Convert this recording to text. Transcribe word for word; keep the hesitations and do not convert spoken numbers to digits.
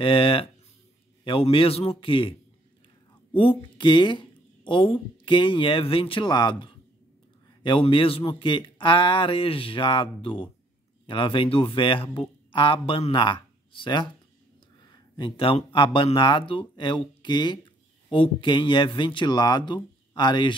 É, é o mesmo que o que ou quem é ventilado. É o mesmo que arejado. Ela vem do verbo abanar, certo? Então, abanado é o que ou quem é ventilado, arejado.